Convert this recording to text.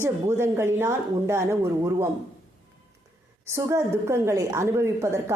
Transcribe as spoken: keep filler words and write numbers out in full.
பூதங்களினால் உண்டான ஒரு உருவம். சுக துக்கங்களை அனுபவிப்பதற்காக.